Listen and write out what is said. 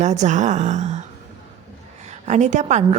जा आणि त्या पांडुरंग.